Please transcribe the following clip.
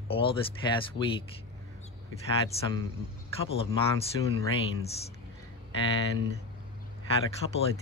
All this past week, we've had some couple of monsoon rains and had a couple of